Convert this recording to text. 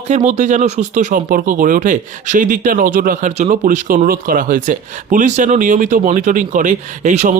পক্ষের মধ্যে যেন সুস্থ সম্পর্ক গড়ে ওঠে সেই দিকটা নজর রাখার জন্য পুলিশকে অনুরোধ করা হয়েছে। পুলিশ যেন নিয়মিত মনিটরিং করে এই সমস্ত।